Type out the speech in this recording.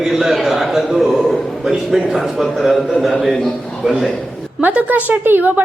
ಎಲ್ಲ ಹಾಕೋದು punishment transfer ಥರ ಅಂತ ನಾನೇನು ಬಲ್ಲೆ. ಮಧುಕರ್ ಶೆಟ್ಟಿ ಯುವ.